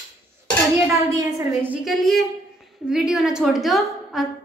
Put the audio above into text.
और ये डाल दिए हैं सर्वेश जी के लिए। वीडियो ना छोड़ दो और।